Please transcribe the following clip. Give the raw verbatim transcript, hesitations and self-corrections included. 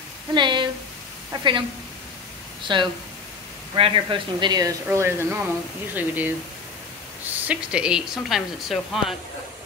Hello. Hi, Freedom. So, we're out here posting videos earlier than normal. Usually we do six to eight. Sometimes it's so hot.